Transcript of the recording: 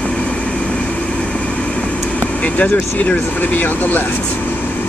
And Desert Cedars is going to be on the left.